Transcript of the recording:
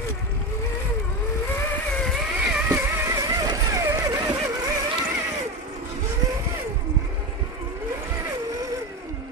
(no speech)